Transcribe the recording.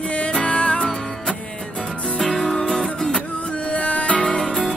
Out into the moonlight.